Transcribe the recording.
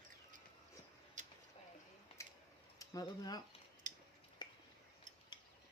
มาแล้วพี่น้อง